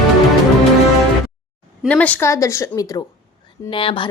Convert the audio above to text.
નમસ્કાર દર્શક મિત્રો, નયા ભારત.